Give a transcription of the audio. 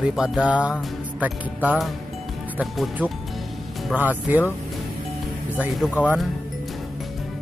Daripada stek kita, stek pucuk berhasil bisa hidup kawan.